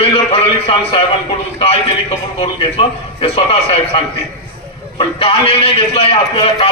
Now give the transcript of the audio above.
देवेंद्र फडणवीस साहेबांकडून काय त्यांनी कबूल करून घेतलं ते स्वतः साहेब सांगतील. पण का निर्णय घेतला हे आपल्याला काल.